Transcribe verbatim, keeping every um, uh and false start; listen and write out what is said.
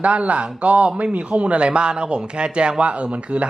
ด้านหลังก็ไม่มีข้อมูลอะไรมากนะครับผมแค่แจ้งว่าเออมันคือร